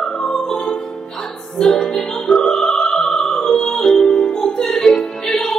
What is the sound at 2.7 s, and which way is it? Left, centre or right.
Opera, centre.